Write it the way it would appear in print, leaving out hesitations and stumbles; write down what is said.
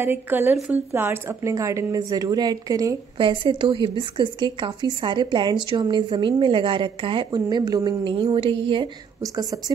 सारे colourful flowers अपने garden में ज़रूर ऐड करें। वैसे तो हिबिस्कस के काफ़ी सारे प्लांट्स जो हमने ज़मीन में लगा रखा है उनमें ब्लूमिंग नहीं हो रही है। उसका सबसे